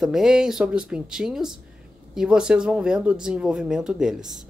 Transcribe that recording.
Também sobre os pintinhos, e vocês vão vendo o desenvolvimento deles.